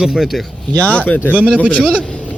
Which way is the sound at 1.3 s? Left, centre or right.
Right.